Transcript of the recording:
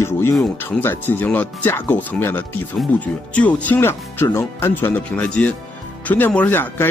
术应用承载进行了架构层面的底层布局，具有轻量、智能、安全的平台基因。纯电模式下，该。